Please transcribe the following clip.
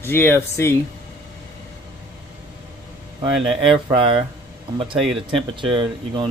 GFC or in the air fryer. I'm gonna tell you the temperature you're gonna